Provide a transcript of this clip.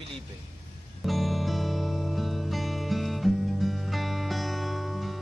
Felipe.